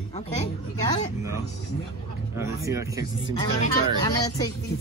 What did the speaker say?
Okay, you got it? No. It seems kind of hard. I'm gonna take these.